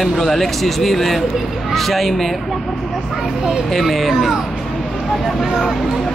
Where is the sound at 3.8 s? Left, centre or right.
Centre.